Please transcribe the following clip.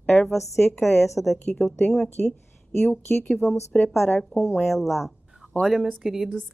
Erva seca é essa daqui que eu tenho aqui e o que que vamos preparar com ela? Olha, meus queridos,